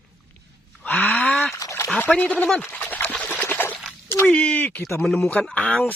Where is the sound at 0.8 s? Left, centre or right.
Left.